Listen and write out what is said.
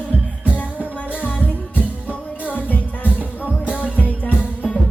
ลามาลาลิ้นติ่งโอ้ยโดนใจจังโอ้ยโดนใจจัง